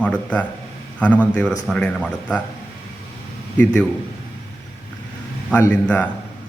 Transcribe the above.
ಮಾಡುತ್ತಾ, ಹನುಮಂತ ದೇವರ ಸ್ಮರಣೆಯನ್ನು ಮಾಡುತ್ತಾ ಇದ್ದೆವು. ಅಲ್ಲಿಂದ.